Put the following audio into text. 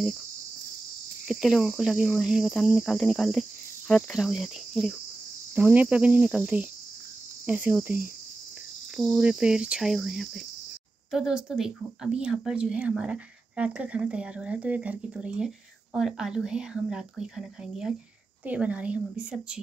देखो कितने लोगों को लगे हुए हैं, ये बताना, निकालते निकालते हालत ख़राब हो जाती है। ये देखो धोने पे भी नहीं निकलते, ऐसे होते हैं, पूरे पेड़ छाए हुए हैं यहाँ पे। तो दोस्तों देखो अभी यहाँ पर जो है हमारा रात का खाना तैयार हो रहा है। तो ये घर की तोरई है और आलू है, हम रात को ही खाना खाएंगे आज। तो ये बना रहे हैं हम अभी सब्जी।